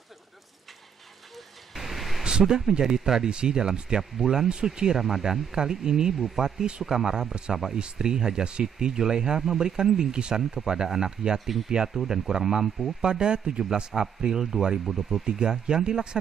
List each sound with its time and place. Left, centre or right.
1.8 s a sound: centre
2.2 s speech: centre
4.5 s speech: right
7.8 s speech: centre
14.9 s speech: centre
15.2 s speech: centre